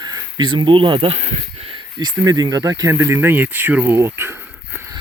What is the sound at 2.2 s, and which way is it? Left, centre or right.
Speech, right.